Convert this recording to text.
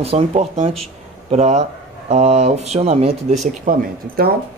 São importantes para o funcionamento desse equipamento. Então,